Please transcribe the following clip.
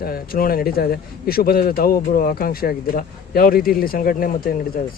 ಚುನಾವಣೆ ನಡೀತಾ ಇದೆ. ಈ ಶುಭ ತಾವು ಒಬ್ಬರು ಆಕಾಂಕ್ಷಿಯಾಗಿದ್ದೀರಾ. ಯಾವ ರೀತಿ ಇಲ್ಲಿ ಸಂಘಟನೆ ಮತ್ತೆ ನಡೀತಾ ಇದೆ?